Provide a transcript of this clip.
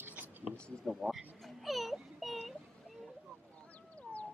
This is the.